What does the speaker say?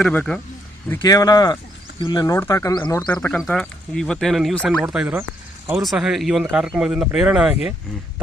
ಇರಬೇಕು. ಇದು ಕೇವಲ ಇಲ್ಲಿ ನೋಡ್ತಾ ಇರ್ತಕ್ಕಂಥ ಇವತ್ತೇನು ನ್ಯೂಸ್ ಏನು ನೋಡ್ತಾ ಇದ್ದಾರೋ ಅವರು ಸಹ ಈ ಒಂದು ಕಾರ್ಯಕ್ರಮದಿಂದ ಪ್ರೇರಣೆ ಆಗಿ.